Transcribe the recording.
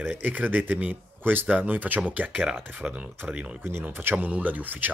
E credetemi, questa, noi facciamo chiacchierate fra di noi, quindi non facciamo nulla di ufficiale.